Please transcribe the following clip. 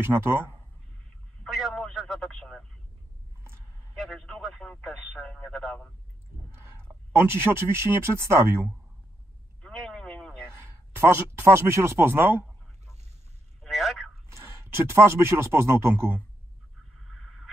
Na to? Powiedziałem mu, że zobaczymy. Ja wiesz, długo z nim też nie gadałem. On ci się oczywiście nie przedstawił. Nie. Twarz byś rozpoznał? Że jak? Czy twarz byś rozpoznał, Tomku?